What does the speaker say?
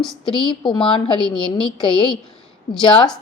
ஸ்திரீ புமான்களின் எண்ணிக்கையை.